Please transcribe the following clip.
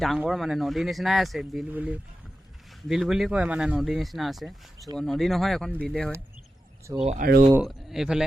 ডাঙৰ, মানে নদীৰ নিচিনাই আছে, বিল বুলি কয়, মানে নদীৰ নিচিনা আছে। চ' নদী নহয়, এখন বিলে হয়। চ' আৰু এইফালে।